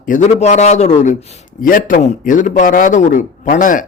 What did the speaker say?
எதிர்பாராத ஒரு ஏற்றமும் எதிர்பாராத ஒரு பண